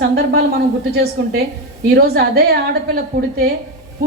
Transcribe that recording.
సందర్భాలు మనం గుర్తు చేసుకుంటే ఈరోజు అదే ఆడపిల్ల పుడితే.